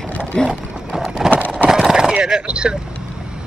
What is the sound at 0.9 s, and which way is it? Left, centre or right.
Vehicle, centre.